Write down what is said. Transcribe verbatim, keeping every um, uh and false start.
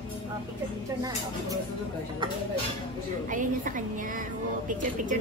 Oh, picture, picture na. Ayan yung sa kanya. Oh, picture, picture.